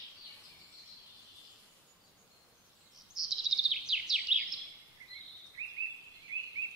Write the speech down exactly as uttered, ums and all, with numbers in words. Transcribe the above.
(no speech)